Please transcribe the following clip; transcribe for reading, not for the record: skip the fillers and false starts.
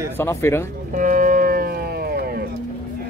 Só na feira, né?